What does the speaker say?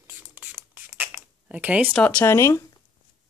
Okay, start turning.